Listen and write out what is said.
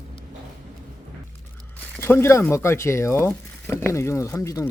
손질한 먹갈치예요. 크기는 이 정도 3지 정도.